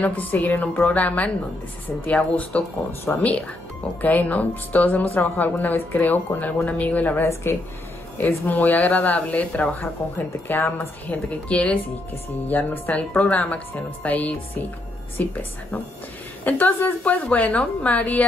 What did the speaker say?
No quiso seguir en un programa en donde se sentía a gusto con su amiga, ¿ok? ¿No? Pues todos hemos trabajado alguna vez, creo, con algún amigo y la verdad es que es muy agradable trabajar con gente que amas, gente que quieres y que si ya no está en el programa, que si ya no está ahí, sí, sí pesa, ¿no? Entonces, pues bueno, María